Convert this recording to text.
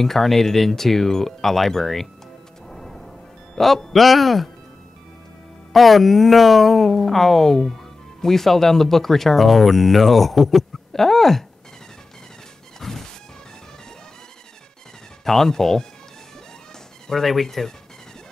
Reincarnated into a library. Oh! Ah! Oh no! Oh, we fell down the book return. Oh no! Ah! Tonpole. What are they weak to?